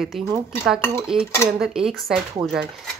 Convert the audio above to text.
देती हूँ कि ताकि वो एक के अंदर एक सेट हो जाए।